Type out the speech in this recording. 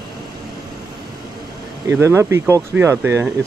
इधर ना पीकॉक्स भी आते हैं इस।